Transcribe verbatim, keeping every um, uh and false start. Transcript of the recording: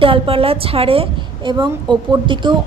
ডালপালা ছাড়ে এবং ওপর দিকেও।